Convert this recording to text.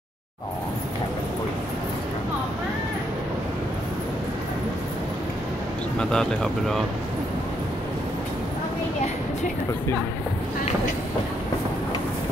Medalj har bra parfymer.